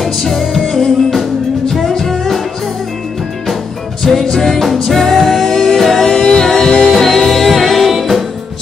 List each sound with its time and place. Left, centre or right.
0.0 s music: centre
4.0 s music: centre
5.4 s music: centre